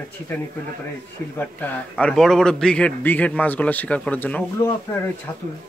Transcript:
ছিটানি করলে পরে সিলভারটা। আর বড় বড় ব্রিগেড মাছগুলো শিকার করার জন্য ওগুলো আপনার ওই ছাতুর।